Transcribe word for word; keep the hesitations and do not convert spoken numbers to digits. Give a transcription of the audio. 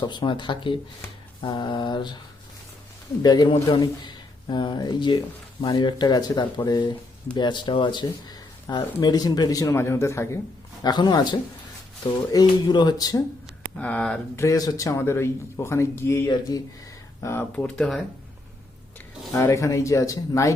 সবসময় থাকে। আর ব্যাগের মধ্যে অনেক এই যে মানি ব্যাগটা আছে, তারপরে ব্যাচটাও আছে, আর মেডিসিন ফেডিসিনও মাঝে মধ্যে থাকে, এখনও আছে। তো এইগুলো হচ্ছে। আর ড্রেস হচ্ছে আমাদের ওই ওখানে গিয়েই আর কি পরতে হয়। আর এখানে এই যে আছে নাইট।